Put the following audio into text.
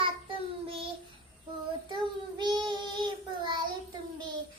തുമ്പി പൂത്തുമ്പി പൂവാലി തുമ്പി.